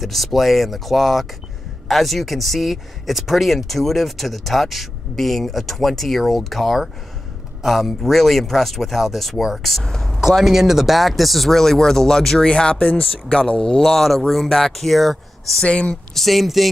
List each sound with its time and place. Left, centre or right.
0.0 s speech: centre
10.2 s speech: centre
12.4 s speech: left
13.6 s speech: centre
14.0 s speech: centre
15.6 s speech: left
16.2 s speech: centre